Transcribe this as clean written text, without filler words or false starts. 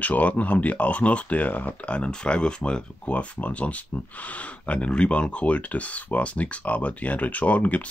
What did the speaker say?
Jordan haben die auch noch, der hat einen Freiwurf mal geworfen, ansonsten einen Rebound geholt, das war's nix, aber DeAndre Jordan gibt's.